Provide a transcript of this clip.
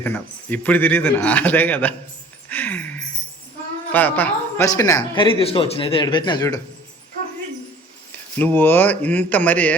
ఇప్పుడు తిరుగుతున్నా అదే కదా. పా పా మర్చిపోయినా, కర్రీ తీసుకోవచ్చు. ఇదే ఇక్కడ పెట్టినా చూడు. నువ్వు ఇంత మరి.